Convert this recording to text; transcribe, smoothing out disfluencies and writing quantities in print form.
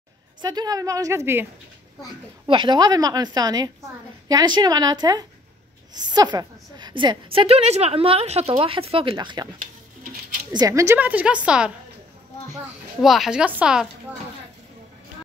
سدون هذا الماعون ايش قد بيه؟ واحدة. وهذا الماعون الثاني؟ يعني شنو معناته؟ صفر. زين سدون اجمع الماعون، حطوا واحد فوق الأخ. يلا زين، من جمعت ايش قد صار؟ واحد. ايش قد صار؟